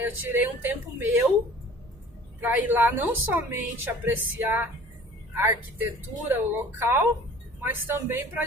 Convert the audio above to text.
Eu tirei um tempo meu para ir lá não somente apreciar a arquitetura, o local, mas também para